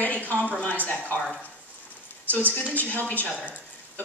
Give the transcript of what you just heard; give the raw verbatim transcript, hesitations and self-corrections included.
Compromised that card. So it's good that you help each other.